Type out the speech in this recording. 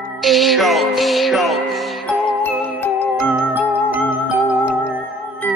Schultz, Schultz.